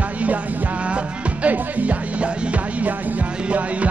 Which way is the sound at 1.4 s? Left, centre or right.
Right.